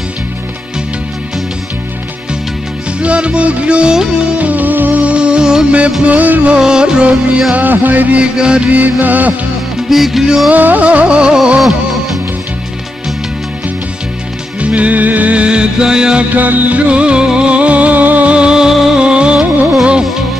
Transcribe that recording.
Sar mukljum e prvo romnja, hajri garina dikljum. Me daja kaljum.